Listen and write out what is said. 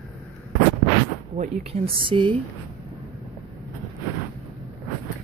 What you can see.